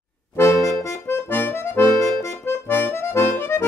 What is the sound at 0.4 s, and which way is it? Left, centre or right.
Accordion, left.